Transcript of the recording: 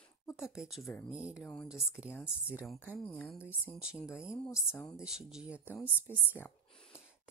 O tapete vermelho é onde as crianças irão caminhando e sentindo a emoção deste dia tão especial.